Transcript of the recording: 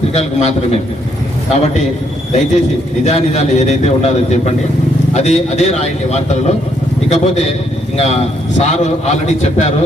పత్రికలకు మాత్రమే. కాబట్టి దయచేసి నిజానిజాలు ఏదైతే ఉండాలో చెప్పండి, అదే రాయండి వార్తల్లో. ఇకపోతే ఇంకా సారు ఆల్రెడీ చెప్పారు.